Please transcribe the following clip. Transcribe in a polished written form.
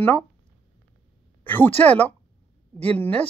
حتاله ديال الناس.